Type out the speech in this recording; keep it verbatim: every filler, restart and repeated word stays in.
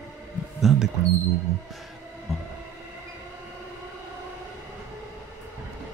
なんでこの動画、まあ。